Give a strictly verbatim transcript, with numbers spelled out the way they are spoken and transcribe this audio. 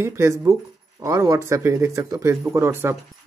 Facebook और WhatsApp है, देख सकते हो फेसबुक और व्हाट्सएप।